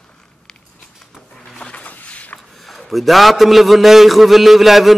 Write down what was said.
והודעתם לבניך ולבני.